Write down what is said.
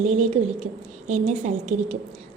ജില്ലയിലേക്ക് വിളിക്കും. എന്നെ സൽക്കരിക്കും.